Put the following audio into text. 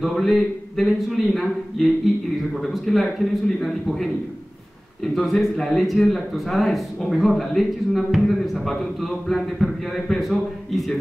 Doble de la insulina y recordemos que la insulina es lipogénica. Entonces la leche deslactosada es, o mejor, la leche es una piedra en el zapato en todo plan de pérdida de peso, y si es